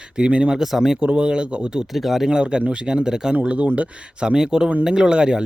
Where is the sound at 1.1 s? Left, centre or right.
Right.